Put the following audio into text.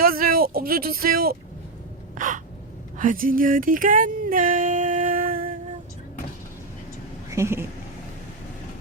갔어요? 없어졌어요. 하진이 어디 갔나?